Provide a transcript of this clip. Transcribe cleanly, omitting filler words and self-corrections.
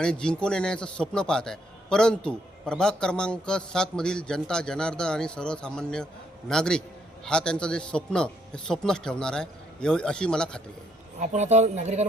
आणि जिंकून येण्याचं स्वप्न पाहत आहे. परंतु प्रभाग क्रमांक 7मधील जनता जनार्दन आणि सर्वसामान्य नागरिक हा त्यांचं जे स्वप्न हे स्वप्नच ठेवणार आहे अशी मला खात्री आहे. आपण आता नागरिकांना.